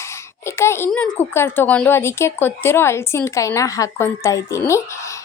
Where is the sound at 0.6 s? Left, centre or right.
Centre.